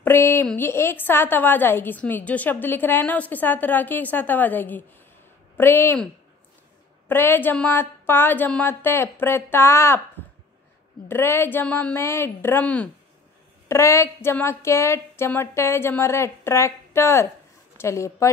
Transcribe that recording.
प्रेम, ये एक साथ आवाज आएगी इसमें, जो शब्द लिख रहा है ना उसके साथ रा की एक साथ आवाज आएगी। प्रेम। प्रे जमा पा जमा ते प्रताप। ड्रे जमा मैं ड्रम। ट्रैक जमा कैट जमा टे जमा रे ट्रैक्टर। चलिए।